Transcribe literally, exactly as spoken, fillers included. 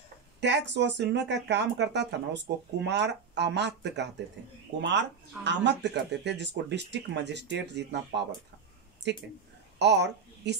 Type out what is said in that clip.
Tax वसूलने का काम करता था ना, उसको कुमार अमात्य कहते थे, कुमार अमात्य कहते थे, जिसको डिस्ट्रिक्ट मजिस्ट्रेट जितना पावर था, ठीक है। और इस।